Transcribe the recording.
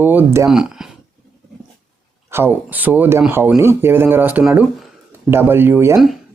Them how. Show them హౌని ఏ విధంగా రాస్తున్నాడు? WN.